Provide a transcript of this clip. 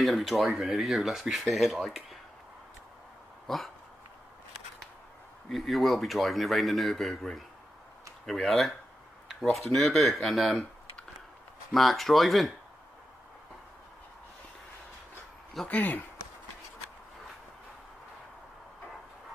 You're going to be driving it, are you? Let's be fair, like. What? You will be driving it round the Nürburgring. Here we are then. We're off to Nürburgring and Mark's driving. Look at him.